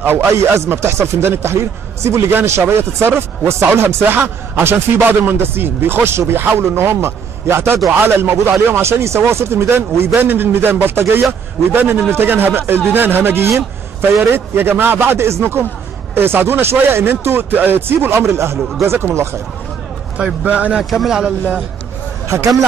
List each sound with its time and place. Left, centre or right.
0.3 s speech: right
20.2 s a man's voice: centre
20.9 s speech: centre